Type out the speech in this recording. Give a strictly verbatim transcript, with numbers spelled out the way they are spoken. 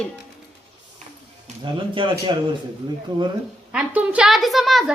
झालं ना त्याला चार वर्ष लय कवर. आणि तुमच्या आधीचा माझा.